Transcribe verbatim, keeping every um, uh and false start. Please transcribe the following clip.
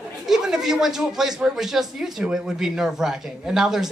Even if you went to a place where it was just you two, it would be nerve-wracking. And now there's